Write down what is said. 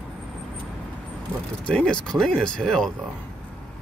But the thing is clean as hell, though.